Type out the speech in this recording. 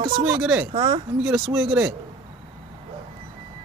A swig of that. Huh? Let me get a swig of that.